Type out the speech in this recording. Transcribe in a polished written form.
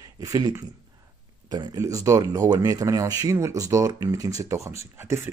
في الاثنين، تمام. الإصدار اللي هو ال 128 والاصدار ال 256 هتفرق.